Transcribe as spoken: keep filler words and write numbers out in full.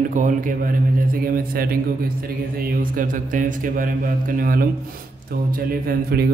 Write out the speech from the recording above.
Call के बारे में, जैसे कि हम इस सेटिंग को किस तरीके से यूज़ कर सकते हैं इसके बारे में बात करने वाला हूँ। तो चलिए फ्रेंड्स वीडियो।